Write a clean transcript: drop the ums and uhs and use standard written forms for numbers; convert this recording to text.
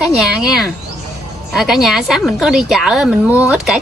Cả nhà nha. Cả nhà sáng mình có đi chợ mình mua ít cải.